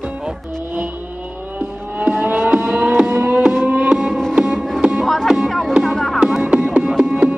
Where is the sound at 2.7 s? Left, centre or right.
Right.